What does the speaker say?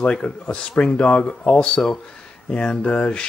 Like a springdog also, and